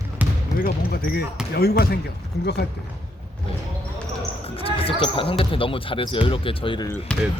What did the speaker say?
우리가 뭔가 되게 여유가 생겨 공격할 때. 네. 그 상대편이 너무 잘해서 여유롭게 저희를 예,